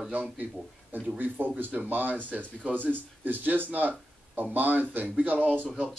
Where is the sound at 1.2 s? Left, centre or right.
Right.